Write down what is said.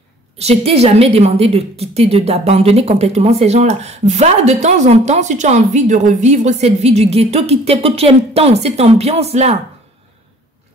Je t'ai jamais demandé de quitter, d'abandonner complètement ces gens-là. Va de temps en temps si tu as envie de revivre cette vie du ghetto que tu aimes tant, cette ambiance-là.